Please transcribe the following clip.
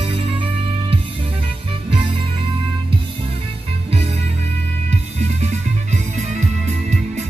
(no speech)